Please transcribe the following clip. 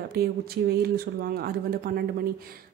அப்படியே உச்சி வெயில்னு சொல்லுவாங்க, அது வந்து 12 மணி.